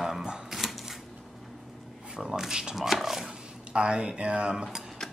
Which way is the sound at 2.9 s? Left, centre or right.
Centre.